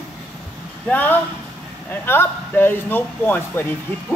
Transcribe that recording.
Down and up, there is no points. But if he